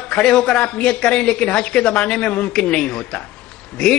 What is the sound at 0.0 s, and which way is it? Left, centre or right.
A woman's voice, centre.